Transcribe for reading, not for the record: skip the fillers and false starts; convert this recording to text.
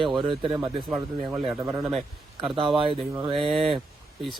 ഓരോരുത്തരെയും മധ്യസ്ഥ ഞങ്ങളിൽ ഇടപെടണമേ. കർത്താവായ ദൈവമേ.